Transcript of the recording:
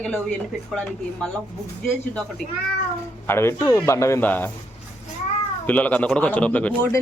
ఇవన్నీ పెట్టుకోవడానికి మళ్ళీ బుక్ చేసిండు ఒకటి. ఆడ పెట్టు బండ మీద, పిల్లలకు అందకుండా కొంచెం లోపలికి పెట్టు. బోర్డు.